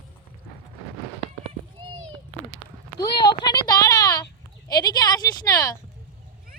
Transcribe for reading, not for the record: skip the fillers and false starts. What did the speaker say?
তুই ওখানে দাঁড়া, এদিকে আসিস না।